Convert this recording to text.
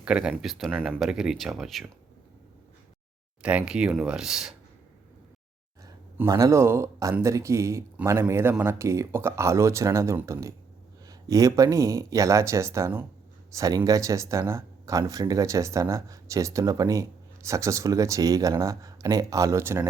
ఇక్కడ కనిపిస్తున్న నెంబర్కి రీచ్ అవ్వచ్చు. Thank you universe. మనలో అందరికీ మన మీద మనకి ఒక ఆలోచన అనేది ఉంటుంది. ఏ పని ఎలా చేస్తాను, సరిగ్గా చేస్తానా, కాన్ఫిడెంట్గా చేస్తానా, చేస్తున్న పని సక్సెస్ఫుల్గా చేయగలనా అనే ఆలోచన.